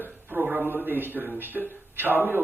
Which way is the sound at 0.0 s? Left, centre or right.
Right.